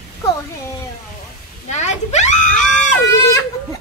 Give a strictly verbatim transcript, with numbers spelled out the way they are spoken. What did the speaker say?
Correu. Ai,